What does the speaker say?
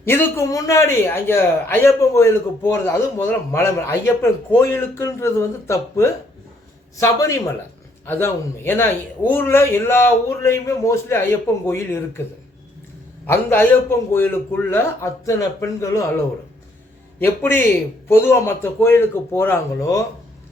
இதுக்கு முன்னாடி அங்கே ஐயப்பன் கோயிலுக்கு போகிறது, அது முதல்ல மலை மேலே ஐயப்பன் கோயிலுக்குன்றது வந்து தப்பு, சபரிமலை அதுதான் உண்மை. ஏன்னா ஊரில் எல்லா ஊர்லேயுமே மோஸ்ட்லி ஐயப்பன் கோயில் இருக்குது. அந்த ஐயப்பன் கோயிலுக்குள்ளே அத்தனை பெண்களும் அலவுடு. எப்படி பொதுவாக மற்ற கோயிலுக்கு போகிறாங்களோ